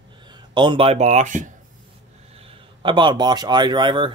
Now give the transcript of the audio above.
Owned by Bosch. I bought a Bosch iDriver.